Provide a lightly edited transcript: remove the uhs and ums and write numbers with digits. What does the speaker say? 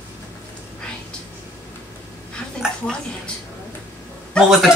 Right. How do they plug it? Well, with the